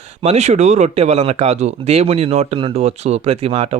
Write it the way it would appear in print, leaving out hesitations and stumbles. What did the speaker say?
మనుషుడు రొట్టె వలన కాదు, దేవుని నోట నుండి వచ్చు ప్రతి మాట.